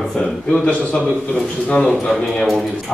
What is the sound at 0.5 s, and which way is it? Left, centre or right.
A man's voice, left.